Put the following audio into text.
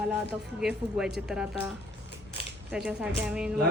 मला आता फुगे फुगवायचे, तर आता त्याच्यासाठी आम्ही.